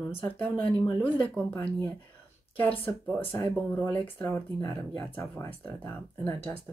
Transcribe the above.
S-ar putea un animăluț de companie chiar să aibă un rol extraordinar în viața voastră, da, în această